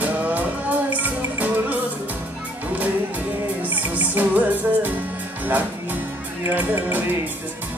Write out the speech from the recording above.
සුපුරුදු නුඹේ සුසුවද ළඟින් යන විට.